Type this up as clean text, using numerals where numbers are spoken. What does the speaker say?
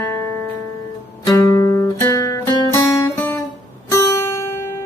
(no speech)